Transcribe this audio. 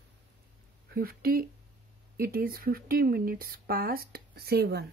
It is 50 minutes past 7.